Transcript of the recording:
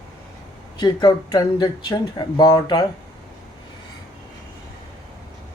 Check out time দেখছেন 12টায়।